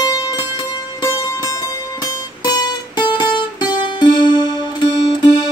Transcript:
(no speech)